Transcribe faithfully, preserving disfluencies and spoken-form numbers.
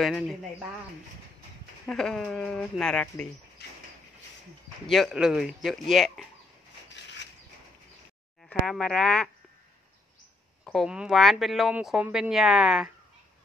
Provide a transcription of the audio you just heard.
นั่นนี่ อยู่ในบ้าน เออน่ารักดี เยอะเลย เยอะแยะ นะคะมะระ ขมหวานเป็นลมขมเป็นยา